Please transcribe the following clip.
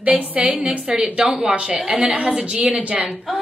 They say NYX 30, don't wash it. And then it has a G and a gem.